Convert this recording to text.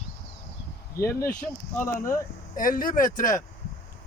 Yerleşim alanı 50 metre.